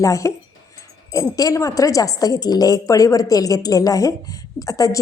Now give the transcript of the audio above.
आहे. तेल मात्र जास्त घेतलेलं आहे, एक पळीभर तेल घेतलेलं आहे. आता.